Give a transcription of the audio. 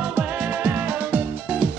Well.